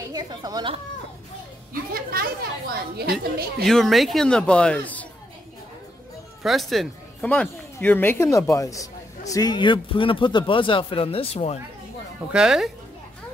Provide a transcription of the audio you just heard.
Here, so someone else. You can't buy that one. You have to make it. You were making the Buzz. Preston, come on. You're making the Buzz. See, you're going to put the Buzz outfit on this one. Okay?